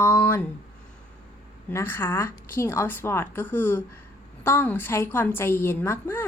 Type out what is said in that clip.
ร นะคะ King of Swords ก็คือ ต้องใช้ความใจเย็นมาก